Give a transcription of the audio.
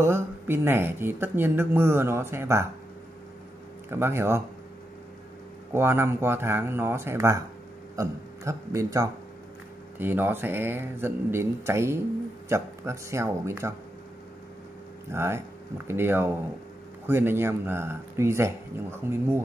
Vỡ pin lẻ thì tất nhiên nước mưa nó sẽ vào, các bác hiểu không? Qua năm qua tháng nó sẽ vào ẩm thấp bên trong thì nó sẽ dẫn đến cháy chập các cell ở bên trong. Đấy, một cái điều khuyên anh em là tuy rẻ nhưng mà không nên mua.